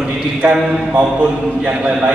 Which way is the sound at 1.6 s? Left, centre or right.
Centre.